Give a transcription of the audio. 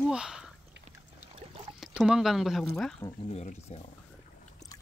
우와. 도망가는 거 잡은 거야? 응, 문 좀 열어주세요.